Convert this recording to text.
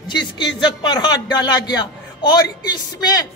जिसकी इज्जत पर हाथ डाला गया और इसमें।